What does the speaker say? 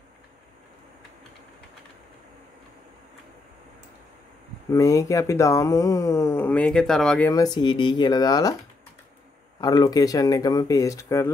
මේකේ අපි දාමු, මේකෙත් අර වගේම CD කියලා දාලා අර ලොකේෂන් එකම පේස්ට් කරලා.